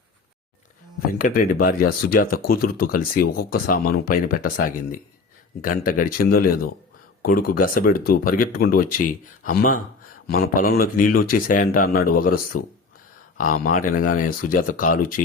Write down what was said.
వెంకటరెడ్డి భార్య సుజాత కూతురుతో కలిసి ఒక్కొక్క సామాను పైన పెట్టసాగింది. గంట గడిచిందో లేదో కొడుకు గసబెడుతూ పరిగెట్టుకుంటూ వచ్చి, అమ్మా, మన పొలంలోకి నీళ్లు వచ్చేసాయంట అన్నాడు ఒగరుస్తూ. ఆ మాట వినగానే సుజాత కాలు చేయి.